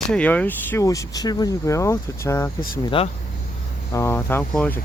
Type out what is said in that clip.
10시 57분이고요. 도착했습니다. 다음 콜.